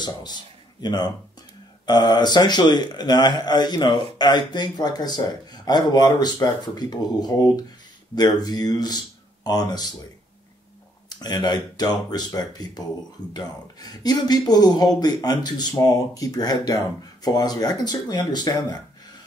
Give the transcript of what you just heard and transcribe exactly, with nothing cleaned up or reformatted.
Yourselves, you know. Uh, essentially, now, I, I, you know, I think, like I say, I have a lot of respect for people who hold their views honestly. And I don't respect people who don't. Even people who hold the I'm too small, keep your head down philosophy, I can certainly understand that.